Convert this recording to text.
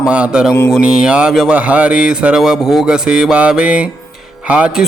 मातरंगुनी या व्यवहारी सर्व भोग सेवावे. हाची.